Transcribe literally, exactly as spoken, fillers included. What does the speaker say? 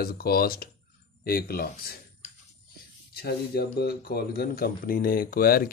Cost एक लाख से। अच्छा जी, जब कॉलगन कंपनी ने एक्वायर।